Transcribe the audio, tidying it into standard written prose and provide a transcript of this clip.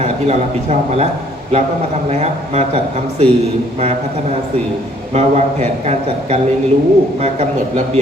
ที่เรารับผิดชอบมาแล้ว เราก็มาทำอะไรครับ มาจัดทำสื่อ มาพัฒนาสื่อ มาวางแผนการจัดการเรียนรู้ มากำหนดระเบียบ